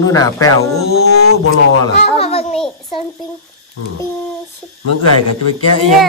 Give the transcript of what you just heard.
ดูหน้าแป้วโอ้บ่รอล่ะ พ่อเบิ่งนี่ส้นปิ้ง ปิ้ง มึงเอ้ยก็จะไปแกะอีหยัง